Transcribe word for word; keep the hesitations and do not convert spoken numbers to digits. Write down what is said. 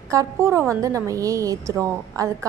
கற்பூரம் வந்து நம்ம ஏன் ஏற்றுறோம், அதுக்கு.